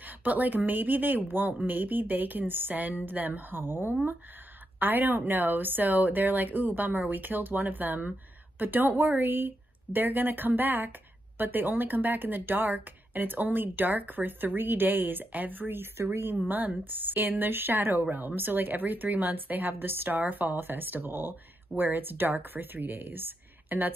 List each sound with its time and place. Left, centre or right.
0.0 s a woman's voice: right
3.6 s speech: right
4.7 s a woman's voice: right
15.8 s speech: right
16.3 s a woman's voice: right
20.2 s a woman's voice: right